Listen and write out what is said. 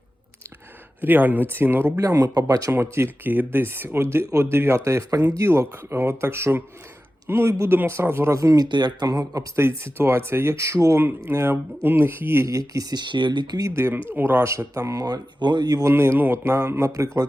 Реальну ціну рубля ми побачимо тільки десь о 9 в понеділок. Так що, ну і будемо сразу розуміти, як там обстоїть ситуація. Якщо у них є якісь ще ліквіди у Раші, там, і вони, ну, от, наприклад,